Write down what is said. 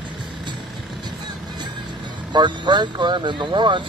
Mark Franklin in the 1.